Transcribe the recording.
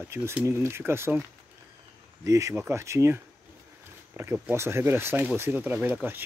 Ative o sininho da notificação. Deixe uma cartinha para que eu possa regressar em vocês através da cartinha.